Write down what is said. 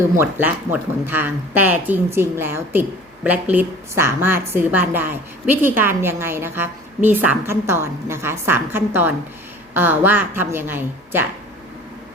หมดและหมดหนทาง แต่จริงๆแล้วติดแบล็คลิสต์สามารถซื้อบ้านได้ วิธีการยังไงนะคะ มี 3 ขั้นตอนนะคะ 3 ขั้นตอน ว่าทำยังไงจะ